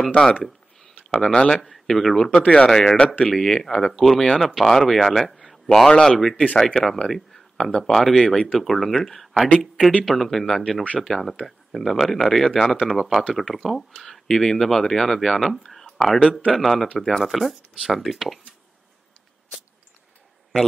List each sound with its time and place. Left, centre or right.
0.1 s speech: centre
0.4 s a sound: centre
1.1 s speech: centre
1.6 s speech: centre
2.3 s speech: centre
3.6 s speech: centre
6.3 s speech: left
6.6 s speech: centre
8.5 s speech: centre